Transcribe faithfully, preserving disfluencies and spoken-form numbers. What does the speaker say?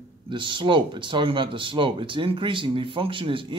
The slope, it's talking about the slope. It's increasing. The function is